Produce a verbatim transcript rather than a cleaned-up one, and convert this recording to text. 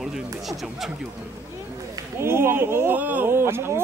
벌어져 있는데 진짜 엄청 귀엽더라고요. 오, 안 먹어? 안 먹어?